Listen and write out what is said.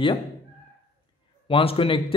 Here. Once connected,